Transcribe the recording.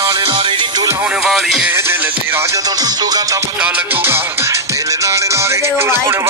ये देखो भाई।